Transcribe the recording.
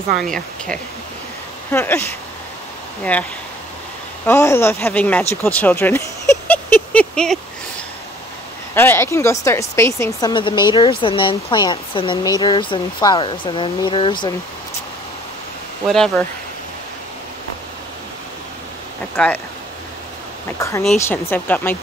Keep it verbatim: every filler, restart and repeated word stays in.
On you. Okay. Yeah. Oh, I love having magical children. All right, I can go start spacing some of the maters and then plants and then maters and flowers and then maters and whatever. I've got my carnations. I've got my